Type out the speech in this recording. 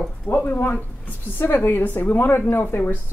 What we want specifically to say, we wanted to know if they were